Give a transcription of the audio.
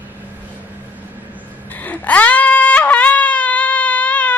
Ah!